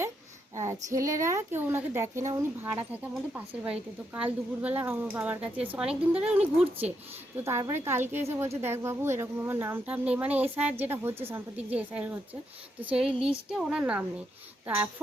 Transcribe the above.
ছেলেরা কেউ ওনাকে দেখে না, উনি ভাড়া থাকে আমাদের পাশের বাড়িতে। তো কাল দুপুরবেলা আমার বাবার কাছে এসে, অনেক দিন ধরে উনি ঘুরছে, তো তারপরে কালকে এসে বলছে, দেখ বাবু, এরকম আমার নাম টাম নেই, মানে এসআইআর যেটা হচ্ছে, সাম্প্রতিক যে এসআইআর হচ্ছে, তো সেই লিস্টে ওনার নাম নেই। তো।